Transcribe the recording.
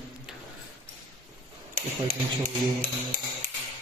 If I can show you.